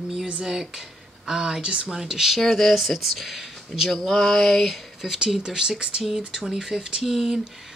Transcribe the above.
Music. I just wanted to share this. It's July 15th or 16th, 2015.